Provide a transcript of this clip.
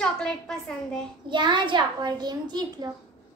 Chocolate पसंद है। यहाँ जाओ और गेम जीत लो।